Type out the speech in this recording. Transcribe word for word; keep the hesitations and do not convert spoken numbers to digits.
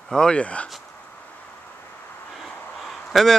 Oh yeah. And then